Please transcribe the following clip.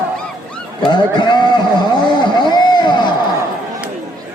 కేక, హా, హా.